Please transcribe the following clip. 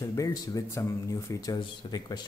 Builds with some new features requested.